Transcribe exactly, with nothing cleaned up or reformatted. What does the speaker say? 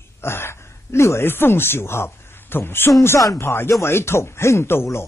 啊，呢位風少俠同嵩山派一位同兄道來。